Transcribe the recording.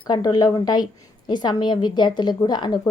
కంట్రోల్లో ఉంటాయి. ఈ సమయం విద్యార్థులకు కూడా అనుకూల.